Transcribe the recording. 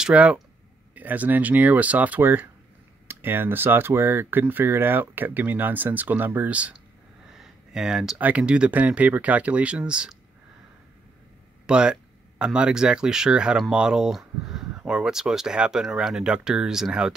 Route, as an engineer, was software, and the software couldn't figure it out, kept giving me nonsensical numbers. And I can do the pen and paper calculations, but I'm not exactly sure how to model or what's supposed to happen around inductors and how